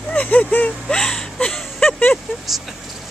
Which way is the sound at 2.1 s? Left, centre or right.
Centre.